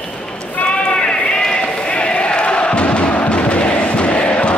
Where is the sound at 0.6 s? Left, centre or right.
Left.